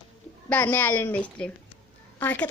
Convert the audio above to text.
Ben de yerlerini değiştireyim. Arkadaşlar.